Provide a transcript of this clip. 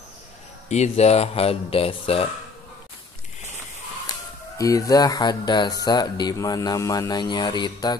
Iza haddasa di mana-mana nyarita.